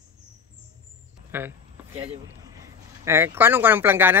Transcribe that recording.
Ayan. Kuanun ko ng planggana.